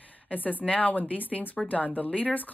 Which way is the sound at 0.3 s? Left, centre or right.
Left.